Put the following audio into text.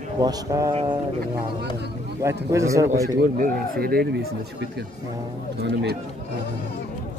Boshqa bilmadim. Aytib o'zi so'rab ko'rish kerak. Aytib Rossiyada edim, esimdan chiqib ketgan. Tanimayman.